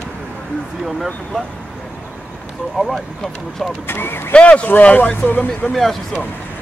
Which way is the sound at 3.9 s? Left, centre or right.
Left.